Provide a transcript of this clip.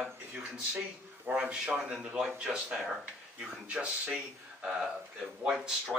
If you can see where I'm shining the light just there, you can just see a white stripe.